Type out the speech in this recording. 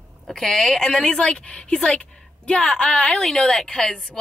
Okay, and then he's like, yeah, I only know that because,